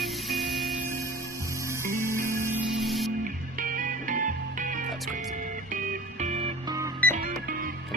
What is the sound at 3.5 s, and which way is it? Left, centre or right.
Music, right.